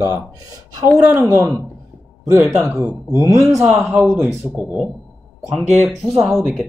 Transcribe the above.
How라는 건 우리가 일단 그 의문사 how도 있을 거고 관계 부사 how도 있겠다.